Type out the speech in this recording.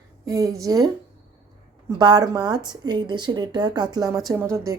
এই যে বার মাছ, এই দেশের এটা কাতলা মাছের মতো।